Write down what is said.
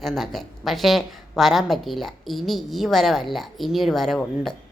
എന്നൊക്കെ. പക്ഷേ വരാൻ പറ്റിയില്ല. ഇനി ഈ വരവല്ല, ഇനിയൊരു വരവുണ്ട്.